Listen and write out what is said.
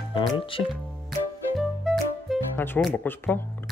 옳지. 하나 줘. 먹고 싶어?